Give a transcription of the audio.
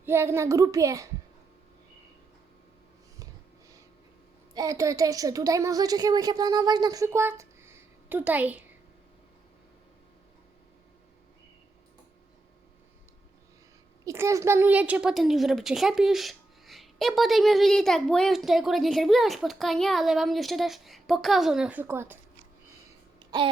Jak na grupie. To jeszcze tutaj możecie sobie zaplanować na przykład. Tutaj. I też planujecie, potem już robicie zapis. I potem jeżeli tak, bo ja już tutaj akurat nie zrobiłam spotkania, ale wam jeszcze też pokażę na przykład.